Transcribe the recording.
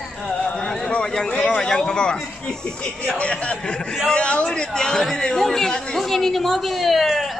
Jangan ke bawah, jangan ke bawah, jangan ke bawah. Diaudit, diaudit. Mungkin ini mobil.